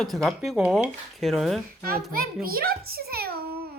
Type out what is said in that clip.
들어가 빼고 개를 아, 왜 밀어치세요?